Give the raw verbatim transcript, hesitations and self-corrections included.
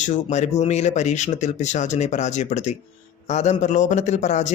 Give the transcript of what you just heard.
മരുഭൂമിയിലെ പരീക്ഷണത്തിൽ പിശാചിനെ പരാജയപ്പെടുത്തി. ആദാം പ്രലോഭനത്തിൽ പരാജയ.